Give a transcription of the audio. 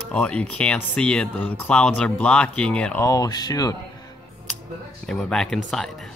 Oh, you can't see it. The clouds are blocking it. Oh, shoot. They went back inside.